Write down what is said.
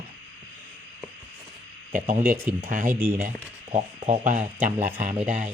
แต่ต้องเลือกสินค้าให้ดีนะ เพราะว่าจำราคาไม่ได้